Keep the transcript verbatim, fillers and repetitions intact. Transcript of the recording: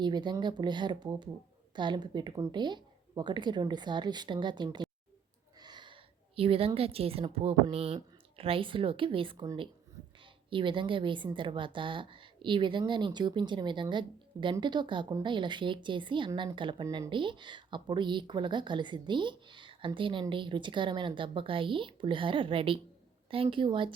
ఈ విధంగా పులిహోర పోపు తాలింపు పెట్టుకుంటే ఒకటికి రెండు సార్లు ఇష్టంగా తింటే. ఈ విధంగా చేసిన పోపుని రైస్లోకి వేసుకోండి. ఈ విధంగా వేసిన తర్వాత ఈ విధంగా నేను చూపించిన విధంగా గంటితో కాకుండా ఇలా షేక్ చేసి అన్నాన్ని కలపండి. అప్పుడు ఈక్వల్గా కలిసిద్ది. అంతేనండి, రుచికరమైన దబ్బకాయి పులిహోర ready. Thank you watch.